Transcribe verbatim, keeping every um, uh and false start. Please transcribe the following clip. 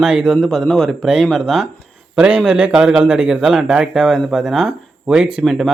இது வந்து பார்த்தீங்கன்னா ஒரு ப்ரைமர் தான். ப்ரைமர்லேயே கலர் கலந்து அடிக்கிறதால நான் டேரெக்டாக வந்து பார்த்தீங்கன்னா ஒயிட் சிமெண்ட்.